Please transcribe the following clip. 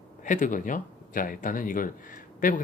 헤드거든요. 자, 일단은 이걸 빼보겠습니다.